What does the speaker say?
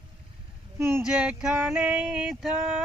যেখানেই।